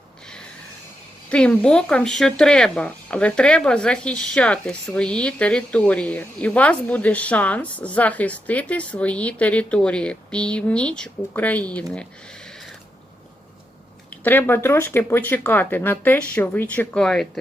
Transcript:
Тим боком, що треба, але треба захищати свої території. І у вас буде шанс захистити свої території. Північ України. Треба трошки почекати на те, що ви чекаєте.